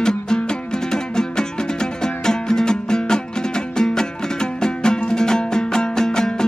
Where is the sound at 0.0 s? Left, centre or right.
Left.